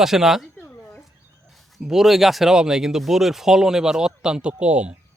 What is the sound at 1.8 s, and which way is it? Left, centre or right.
Speech, centre.